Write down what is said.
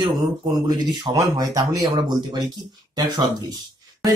অনুরূপ কোণগুলো যদি সমান হয় তাহলেই আমরা বলতে পারি কি এটা সদৃশ।